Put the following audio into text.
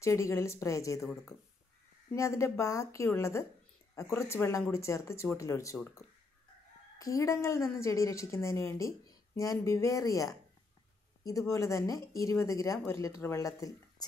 ചെടികളിൽ സ്പ്രേ ചെയ്ത് കൊടുക്കും. ഇനി അതിൻ്റെ ബാക്കിയുള്ളത് കുറച്ച് വെള്ളം കൂടി ചേർത്ത് ചുവട്ടിലൊഴിച്ച് കൊടുക്കും. കീടങ്ങളിൽ നിന്ന് ചെടി രക്ഷിക്കുന്നതിന് വേണ്ടി ഞാൻ ബിവേറിയ ഇതുപോലെ തന്നെ 20 ഗ്രാം 1 ലിറ്റർ വെള്ളത്തിൽ